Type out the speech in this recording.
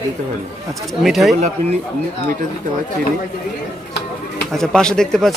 দিতে হয় না। আচ্ছা, মিঠাই আপনি মিঠাই দিতে হয়, চিনি। আচ্ছা, পাশে দেখতে পাচ্ছি।